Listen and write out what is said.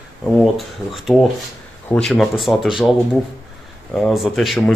От, хто хоче написати жалобу за те, що ми.